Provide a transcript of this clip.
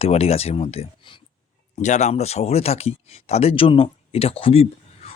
পারি গাছের মধ্যে। যারা আমরা শহরে থাকি তাদের জন্য এটা খুবই।